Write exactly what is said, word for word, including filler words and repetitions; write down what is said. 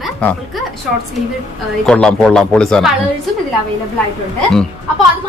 ആ. നമുക്ക് short sleeve. കൊള്ളാം കൊള്ളാം, പൊളി സാധനം. കളേഴ്സും ഇതിൽ അവൈലബിൾ ആയിട്ടുണ്ട്. അപ്പൊ അത്.